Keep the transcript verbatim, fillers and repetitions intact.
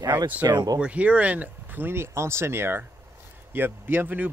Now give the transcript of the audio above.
Alex Right, so Campbell. We're here in Puligny-en-Seigneur. You have Bienvenue.